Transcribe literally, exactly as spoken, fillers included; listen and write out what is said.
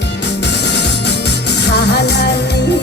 하나님.